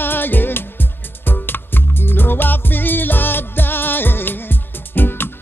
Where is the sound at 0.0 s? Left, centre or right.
Left.